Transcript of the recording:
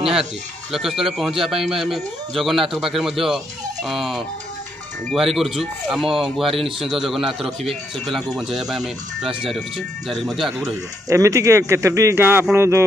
ନିହାତି ଲକ୍ଷ୍ୟସ୍ଥଳରେ ପହଞ୍ଚିବା ପାଇଁ ଆମେ ଜଗନ୍ନାଥଙ୍କ ପାଖରେ ମଧ୍ୟ ଗୁହାରି କରୁଛୁ। ଆମ ଗୁହାରି ନିଶ୍ଚିନ୍ତ ଜଗନ୍ନାଥ ରଖିବେ। ସେ ପିଲାଙ୍କୁ ବଞ୍ଚାଇବା ପାଇଁ ଆମେ ପ୍ରୟାସ ଜାରି ରଖିଛୁ, ଜାରି ମଧ୍ୟ ଆଗକୁ ରହିବ। ଏମିତି କେତୋଟି ଗାଁ ଆପଣ?